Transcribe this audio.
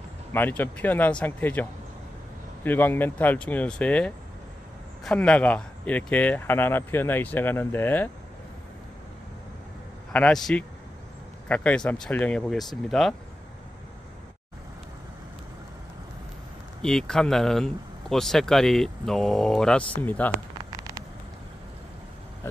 많이 좀 피어난 상태죠. 일광 멘탈 충전소의 칸나가 이렇게 하나하나 피어나기 시작하는데 하나씩 가까이서 한번 촬영해 보겠습니다. 이 칸나는 꽃 색깔이 노랗습니다.